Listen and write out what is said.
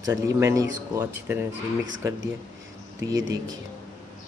चलिए मैंने इसको अच्छी तरह से मिक्स कर दिया। तो ये देखिए।